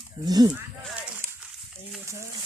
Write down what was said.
นี่